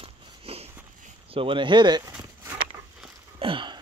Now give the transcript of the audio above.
So when it hit it,